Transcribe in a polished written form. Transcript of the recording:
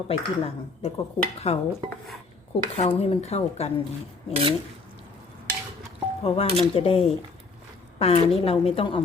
ไปที่หลัง แล้วก็คลุกเคล้า คลุกเคล้าให้มันเข้ากันอย่างนี้ เพราะว่ามันจะได้ ปลานี่เราไม่ต้องเอา